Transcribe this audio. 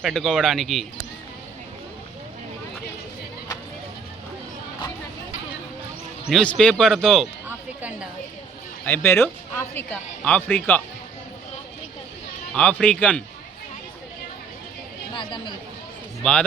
పెట్టుకోవడానికి. న్యూస్ పేపర్తో. ఆఫ్రికన్. ఏం పేరు? ఆఫ్రికా. ఆఫ్రికా. ఆఫ్రికన్. బాదం మిల్క్. బాదం.